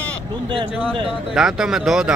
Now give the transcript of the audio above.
दांतों में दो।